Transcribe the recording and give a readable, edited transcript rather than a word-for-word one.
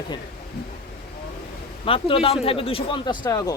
দেখেন, মাত্র দাম থাকবে 250 টাকা গজ।